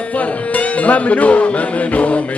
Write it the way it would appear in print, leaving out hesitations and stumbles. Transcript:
ممنوع. ممنوع.